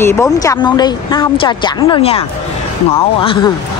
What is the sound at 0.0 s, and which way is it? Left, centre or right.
Speech, centre.